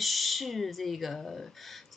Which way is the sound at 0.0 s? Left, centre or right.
Centre.